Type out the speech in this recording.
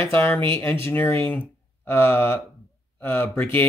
Army Engineering Brigade.